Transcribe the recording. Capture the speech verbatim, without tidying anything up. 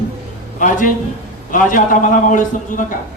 राजे, राजे, आता मला मावळे समजू नका.